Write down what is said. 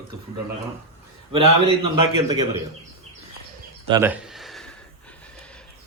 Food ഉണ്ടാക്കണം. അപ്പോൾ രാവിലെ ഇന്ന് ഉണ്ടാക്കിയ എന്തൊക്കെയാണെന്നറിയോ? താടേ.